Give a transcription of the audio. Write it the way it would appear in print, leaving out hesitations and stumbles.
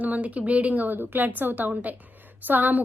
కొంతమందికి బ్లీడింగ్ అవ్వదు, క్లట్స్ అవుతూ ఉంటాయి. సో ఆ